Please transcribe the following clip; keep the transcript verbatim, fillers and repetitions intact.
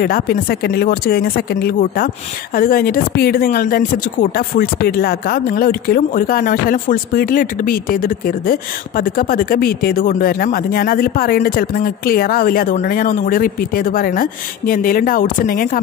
ഇടാം. പിന്നെ സെക്കൻഡിൽ കുറച്ച് കഴിഞ്ഞാൽ സെക്കൻഡിൽ കൂട്ടാം. അത് കഴിഞ്ഞിട്ട് സ്പീഡ് നിങ്ങളുടെ അനുസരിച്ച് കൂട്ടാം, ഫുൾ സ്പീഡിലാക്കാം. നിങ്ങൾ ഒരിക്കലും ഒരു കാരണവശാലും ഫുൾ സ്പീഡിൽ ഇട്ടിട്ട് ബീറ്റ് ചെയ്തെടുക്കരുത്. പതുക്കെ പതുക്കെ ബീറ്റ് ചെയ്ത് കൊണ്ടുവരണം. അത് ഞാനതിൽ പറയുന്നുണ്ട്, ചിലപ്പോൾ നിങ്ങൾക്ക് ക്ലിയർ ആവില്ല, അതുകൊണ്ടാണ് ഞാൻ ഒന്നും കൂടി റിപ്പീറ്റ് ചെയ്ത് പറയണത്. ഇനി എന്തെങ്കിലും ഡൗട്ട്സ് ഉണ്ടെങ്കിൽ.